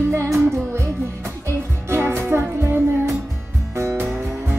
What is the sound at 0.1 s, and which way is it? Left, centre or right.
Music, right.